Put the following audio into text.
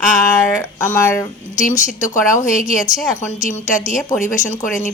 আর আমার ডিম সিদ্ধ করাও হয়ে গিয়েছে, এখন ডিমটা দিয়ে পরিবেশন করে নিব।